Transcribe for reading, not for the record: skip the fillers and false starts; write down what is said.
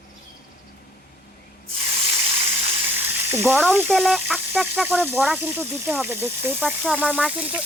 গরম তেলে একটা একটা করে বড়া কিন্তু দিতে হবে। দেখতেই পাচ্ছ আমার মা কিন্তু